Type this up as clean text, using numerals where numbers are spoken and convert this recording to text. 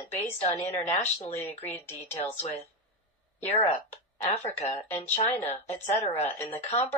Based on internationally agreed details with Europe, Africa, and China, etc., in the